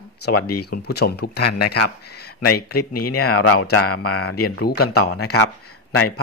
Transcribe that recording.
สวัสดีคุณผู้ชมทุกท่านนะครับ ในคลิปนี้เนี่ยเราจะมาเรียนรู้กันต่อนะครับ ใน